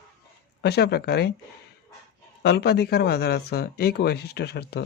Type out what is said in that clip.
अशा प्रकारे अल्पाधिकार बाजाराचं एक वैशिष्ट्य ठरतं.